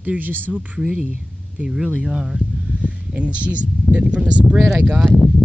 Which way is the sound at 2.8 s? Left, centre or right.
Right.